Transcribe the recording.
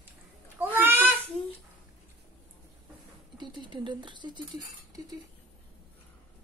Kowe. Di dandan terus di.